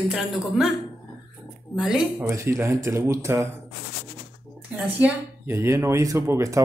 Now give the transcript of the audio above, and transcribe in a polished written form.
Entrando con más, ¿vale? A ver si la gente le gusta. Gracias. Y ayer no hizo porque estaba.